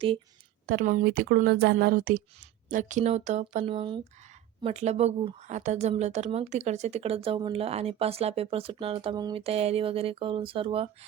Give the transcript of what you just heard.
होती, तर मग मी तिकडूनच जाणार होती. नक्की नव्हतं, पण मग म्हटलं बघू आता जमलं तर मग तिकडच्या तिकडंच जाऊ म्हणलं. आणि 5ला पेपर सुटणार होता. मग मी तयारी वगैरे करून सर्व.